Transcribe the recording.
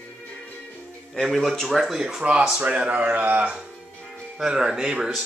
And we look directly across right at our neighbors.